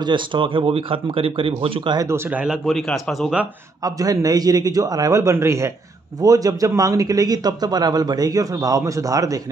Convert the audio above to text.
जो स्टॉक है वो भी खत्म करीब करीब हो चुका है, 2 से 2.5 लाख बोरी के आसपास होगा। अब जो है नई जीरे की जो अराइवल बन रही है वो जब जब मांग निकलेगी तब तब अराइवल बढ़ेगी और फिर भाव में सुधार देखने।